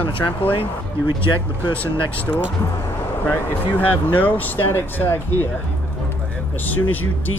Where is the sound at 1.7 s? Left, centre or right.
Left.